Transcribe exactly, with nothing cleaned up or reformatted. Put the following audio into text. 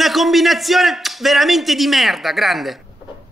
Una combinazione veramente di merda, grande.